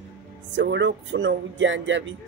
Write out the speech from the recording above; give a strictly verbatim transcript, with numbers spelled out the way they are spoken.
Sobole okufuna obujjanjabi.